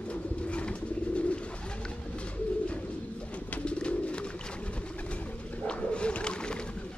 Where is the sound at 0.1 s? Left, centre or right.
Left.